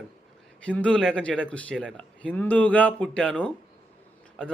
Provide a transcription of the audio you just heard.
హిందువులు ఏకం చేయడానికి కృషి చేయలేను. హిందూగా పుట్టాను, అది.